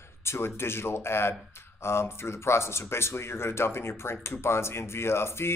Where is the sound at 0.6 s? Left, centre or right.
Left.